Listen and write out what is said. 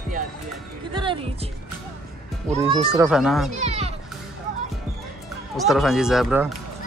किधर है रीछ? वो रीछ उस तरफ है ना, उस तरफ है जी ज़ेबरा।